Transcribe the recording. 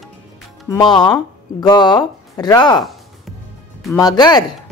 म ग र, मगर।